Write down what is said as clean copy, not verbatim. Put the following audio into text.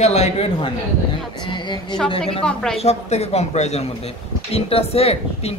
Light weight হয় না। সবথেকে কম প্রাইস। সব থেকে কম প্রাইসের মধ্যে তিনটা সেট, তিনটা।